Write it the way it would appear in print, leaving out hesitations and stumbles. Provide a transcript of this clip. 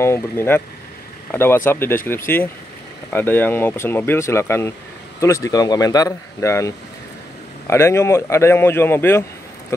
Mau berminat, ada WhatsApp di deskripsi. Ada yang mau pesan mobil, silakan tulis di kolom komentar. Dan ada yang mau jual mobil,